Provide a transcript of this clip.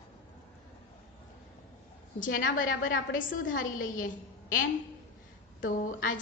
જેના બરાબર આપણે શું ધારી લઈએ? એન. તો આ.